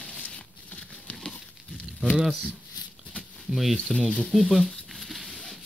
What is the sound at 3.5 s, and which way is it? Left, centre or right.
Speech, centre.